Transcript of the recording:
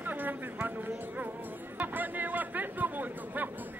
Wumva impanuro kuko niwe afite uburyo bwo.